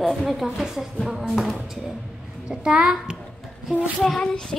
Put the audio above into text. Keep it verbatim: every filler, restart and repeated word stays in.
But if my grandpa says no, I know what to do. Tata, can you play hide and seek?